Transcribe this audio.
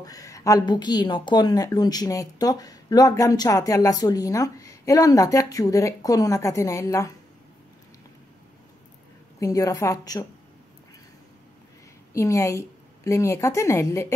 al buchino con l'uncinetto, lo agganciate all'asolina e lo andate a chiudere con una catenella. Quindi ora faccio le mie catenelle.